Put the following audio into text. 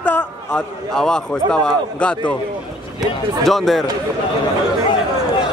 Abajo estaba Gato. Jonder.